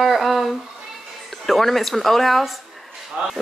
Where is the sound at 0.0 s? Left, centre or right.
Centre.